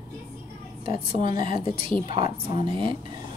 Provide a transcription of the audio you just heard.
That's the one that had the teapots on it.